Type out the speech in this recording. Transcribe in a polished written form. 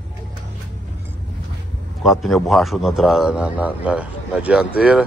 Quatro pneus borrachudos na dianteira.